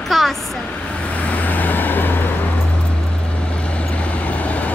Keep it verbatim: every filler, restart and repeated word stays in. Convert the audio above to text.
Casă.